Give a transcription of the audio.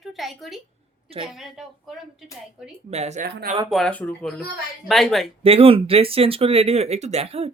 একটু ট্রাই করি, একটু ক্যামেরাটা অফ করো, আমি একটু ট্রাই করি। ব্যাস, এখন আবার পড়া শুরু করলো। Bye bye. দেখুন, ড্রেস চেঞ্জ করে রেডি হয়ে একটু দেখাও।